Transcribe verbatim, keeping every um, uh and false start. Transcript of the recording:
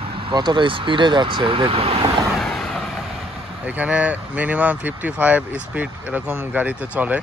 কতটা স্পিডে যাচ্ছে দেখুন। এখানে minimum fifty five speed এরকম গাড়িতে চলে।